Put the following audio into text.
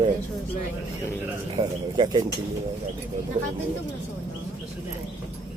Kakaintindi na. Nakatindog na sono.